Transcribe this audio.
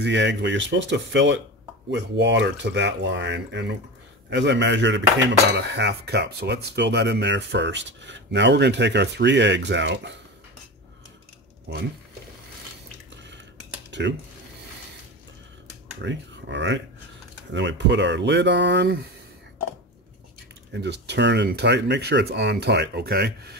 EasyEggs? Well, you're supposed to fill it with water to that line, and as I measured, it became about a half cup. So let's fill that in there first. Now we're going to take our 3 eggs out. 1, 2, 3. All right. And then we put our lid on and just turn and tighten. Make sure it's on tight, okay?